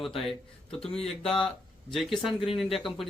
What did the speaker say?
होत आहे. तर तुम्ही एकदा जय किसान green India company.